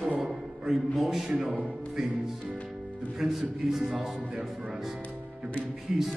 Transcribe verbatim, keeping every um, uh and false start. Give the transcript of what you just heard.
Or emotional things, the Prince of Peace is also there for us to bring peace.